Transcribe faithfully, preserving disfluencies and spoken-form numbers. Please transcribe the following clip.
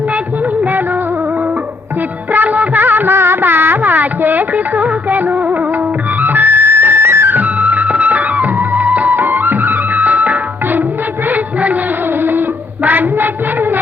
చిన్నలు చిత్రముగా మా బావ చేసి చూసెను. చిన్ని కృష్ణుని వన్నె చిన్న.